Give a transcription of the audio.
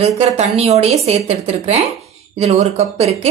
இருக்கிற தண்ணியோடையே சேர்த்து எடுத்துருக்கிறேன். இதில் 1 கப் இருக்குது.